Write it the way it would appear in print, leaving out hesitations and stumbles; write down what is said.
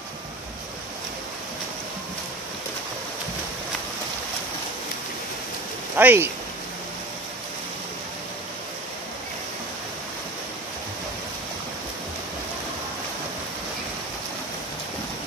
はい。